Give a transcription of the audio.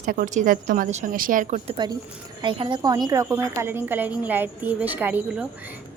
করছি যাতে তোমাদের সঙ্গে শেয়ার করতে পারি। আর এখানে দেখো অনেক রকমের colouring colouring light দিয়ে বেশ গাড়িগুলো।